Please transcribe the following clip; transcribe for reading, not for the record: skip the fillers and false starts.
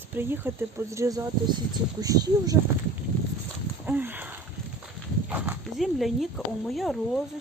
Приїхати позрізати всі ці кущі вже. Земляника, о, моя розочка.